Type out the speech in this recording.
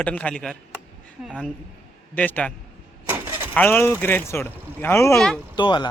Button खाली कर आणि दे स्टार्ट. हळूहळू ग्रेल सोड, हळूहळू तो वाला.